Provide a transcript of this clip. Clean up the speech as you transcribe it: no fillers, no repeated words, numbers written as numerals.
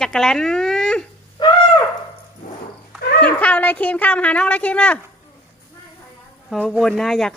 จักรแลน ครีมเข้าเลยครีมเข้ามาหาน้องเลยครีมเลย โอ้วนนะอยาก